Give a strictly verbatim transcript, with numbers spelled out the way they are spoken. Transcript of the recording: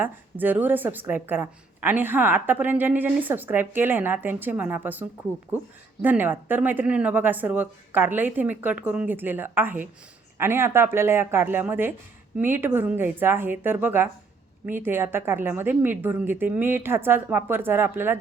जरूर सबस्क्राईब करा. आणि हां, आत्तापर्यंत ज्यांनी ज्यांनी सबस्क्राईब केलं आहे ना त्यांचे मनापासून खूप खूप धन्यवाद. तर मैत्रिणींनो बघा, सर्व कारलं इथे मी कट करून घेतलेलं आहे आणि आता आपल्याला या कारल्यामध्ये मीठ भरून घ्यायचं आहे. तर बघा, मी इथे आता कारल्यामध्ये मीठ भरून घेते. मिठाचा वापर जरा आपल्याला.